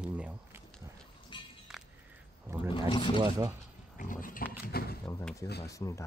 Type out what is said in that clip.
있네요. 오늘 날이 좋아서 한번 영상 찍어봤습니다.